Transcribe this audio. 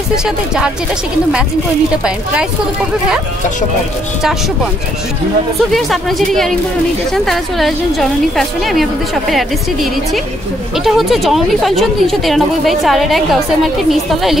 ড্রেসের সাথে যার যেটা সে কিন্তু ম্যাচিং করে নিতে পারেন। প্রাইস কত পড়বে ভাইয়া? 450। 450। সো ভিউয়ার্স, আপনারা যারা ইয়ারিংগুলো নিতে চান তারা চলে আসবেন জননী ফ্যাশনে। আমি আপনাদের শপের অ্যাড্রেসটি দিয়ে দিচ্ছি। এটা হচ্ছে জননী ফ্যাশন, 393/4-1, গাউসিয়া মার্কেট, নিচতলা।